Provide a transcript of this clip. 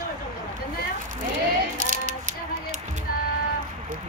정도로 됐나요? 네. 자, 시작하겠습니다.